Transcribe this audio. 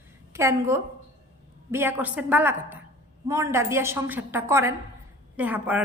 কেন গো, বিয়া করছেন বালা কথা, মনটা দিয়া সংসারটা করেন, লেখাপড়ার।